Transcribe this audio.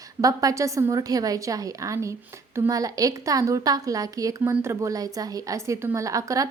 बाप्पाच्या समोर ठेवायचे आहे आणि तुम्हाला एक तांदूळ टाकला की एक मंत्र बोलायचा आहे. असे तुम्हाला 11.